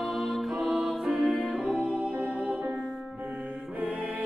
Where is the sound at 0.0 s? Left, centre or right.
Centre.